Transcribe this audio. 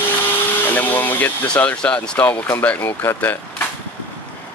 And then when we get this other side installed, we'll come back and we'll cut that.